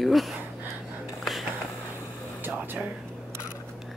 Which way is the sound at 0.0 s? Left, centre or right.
Centre.